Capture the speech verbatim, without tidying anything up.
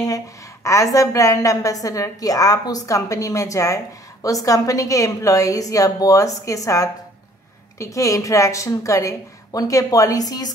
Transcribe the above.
है as a brand ambassador कि आप उस कंपनी में जाए, उस कंपनी के एम्प्लॉयज़ या बॉस के साथ, ठीक है, इंटरेक्शन करें, उनके पॉलिसीज़।